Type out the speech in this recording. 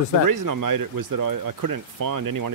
The reason I made it was that I couldn't find anyone.